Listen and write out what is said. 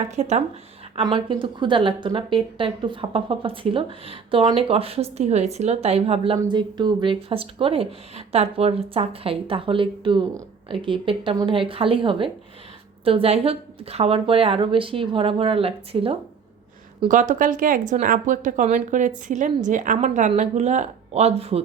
খেতাম আমার কিন্তু ক্ষুধা লাগতো না, পেটটা একটু ফাঁপা ফাঁপা ছিল, তো অনেক অস্বস্তি হয়েছিল। তাই ভাবলাম যে একটু ব্রেকফাস্ট করে তারপর চা খাই, তাহলে একটু আর কি পেটটা মনে হয় খালি হবে। তো যাই হোক, খাওয়ার পরে আরও বেশি ভরা ভরা লাগছিল। গতকালকে একজন আপু একটা কমেন্ট করেছিলেন যে আমার রান্নাগুলো অদ্ভুত।